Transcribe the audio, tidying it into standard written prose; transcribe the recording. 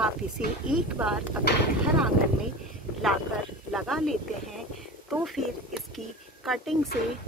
आप इसे एक बार अपने घर आंगन में लाकर लगा लेते हैं तो फिर इसकी कटिंग से